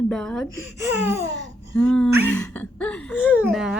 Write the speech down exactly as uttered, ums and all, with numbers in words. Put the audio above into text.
Dog. Dog.